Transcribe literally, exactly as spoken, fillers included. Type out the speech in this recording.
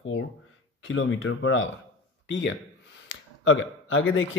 four kilometre per hour, ठीक है। Okay, आगे देखिए।